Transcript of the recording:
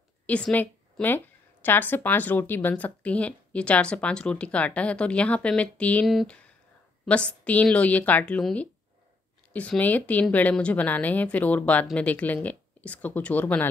इसमें मैं 4 से 5 रोटी बन सकती हैं। ये 4 से 5 रोटी का आटा है। तो यहाँ पे मैं बस 3 लोइये काट लूँगी। इसमें ये 3 पेड़े मुझे बनाने हैं, फिर और बाद में देख लेंगे, इसका कुछ और बना।